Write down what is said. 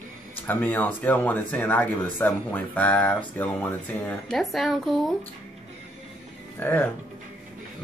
I mean, on scale of 1 to 10, I give it a 7.5. Scale of 1 to 10. That sound cool. Yeah.